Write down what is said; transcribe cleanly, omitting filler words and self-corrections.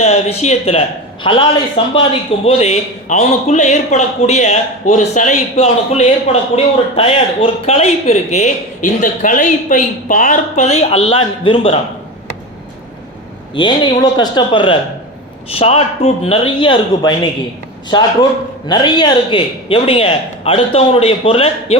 விஷயத்தில் ஹலாலை சம்பாதிக்கும் போது அவனுக்குள்ள ஏற்படக்கூடிய ஒரு சளைப்பு, அவனுக்குள்ள ஏற்படக்கூடிய ஒரு டயர்ட், ஒரு களைப்பு இருக்கு. இந்த களைப்பை பார்ப்பதை அல்லாஹ் விரும்புகிறான். ஏங்க இவ்வளோ கஷ்டப்படுற? ஷார்ட் ரூட் நிறைய இருக்கு இன்னைக்கு. ஷார்ட் ரூட் நிறைய இருக்கு. எப்படிங்க அடுத்தவங்களுடைய பொருளை?